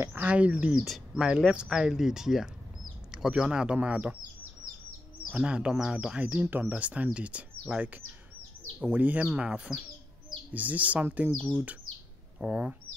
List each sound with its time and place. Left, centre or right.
0.0 s speech: right
5.3 s speech: centre